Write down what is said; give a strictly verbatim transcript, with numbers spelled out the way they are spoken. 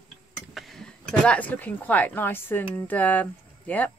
So that's looking quite nice and um, yep.